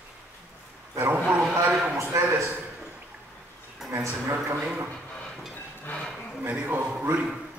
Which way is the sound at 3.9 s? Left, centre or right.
Right.